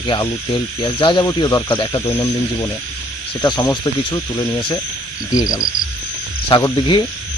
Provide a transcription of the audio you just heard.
আলু, তেল, পেঁয়াজ যা যাবতীয় দরকার একটা দৈনন্দিন জীবনে, সেটা সমস্ত কিছু তুলে নিয়ে এসে দিয়ে গেল। সাগরদিঘি।